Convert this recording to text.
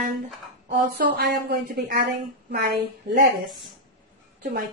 And also I am going to be adding my lettuce to my